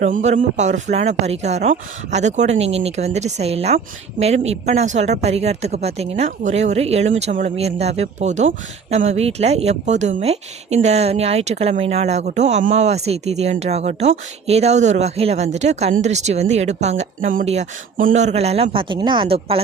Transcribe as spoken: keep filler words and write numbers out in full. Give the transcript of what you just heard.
ரொம்ப ரொம்ப பவர்ஃபுல்லான பரிகாரம். அதை கூட நீங்கள் இன்றைக்கி வந்துட்டு செய்யலாம். மேலும் இப்போ நான் சொல்கிற பரிகாரத்துக்கு பார்த்தீங்கன்னா ஒரே ஒரு எலுமிச்சம்பழம் இருந்தாவே போதும். நம்ம வீட்டில் எப்போதுமே இந்த ஞாயிற்றுக்கிழமை நாளாகட்டும், அமாவாசை திதி அன்றாகட்டும், ஏதாவது ஒரு வகையில் வந்துட்டு கண் திருஷ்டி வந்து எடுப்பாங்க. நம்முடைய முன்னோர்களெல்லாம் பார்த்திங்கன்னா அந்த பழ.